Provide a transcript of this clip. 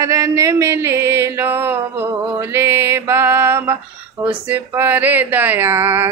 में ले लो भोले बाबा, उस पर दया।